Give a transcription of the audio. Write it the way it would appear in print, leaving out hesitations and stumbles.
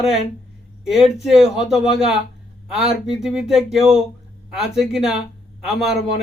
এর চেয়ে হতভাগা আর পৃথিবীতে কেউ আছে কিনা আমার মনে।